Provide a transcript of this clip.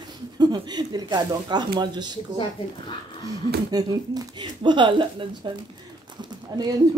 Delikado ang kama, Diyos ko. Sa akin. Bahala na dyan. Ano yan?